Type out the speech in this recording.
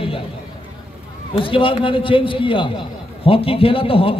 उसके बाद मैंने चेंज किया, हॉकी खेला तो हॉकी।